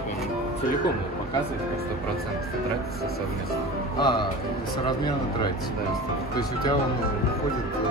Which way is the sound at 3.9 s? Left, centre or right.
Centre.